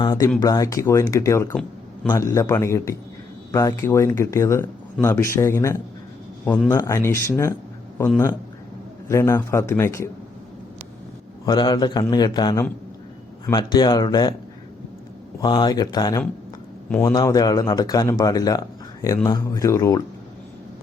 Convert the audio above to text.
ആദ്യം black coin കിട്ടിയവർക്കും നല്ല പണി കിട്ടി. ബ്ലാക്ക് കോയിൻ കിട്ടിയത് ഒന്ന് അഭിഷേകിന്, ഒന്ന് അനീഷിന്, ഒന്ന് രണ ഫാത്തിമയ്ക്ക്. ഒരാളുടെ കണ്ണ് കെട്ടാനും മറ്റേയാളുടെ വായ കെട്ടാനും മൂന്നാമത്തെ ആൾ നടക്കാനും പാടില്ല എന്ന ഒരു റൂൾ.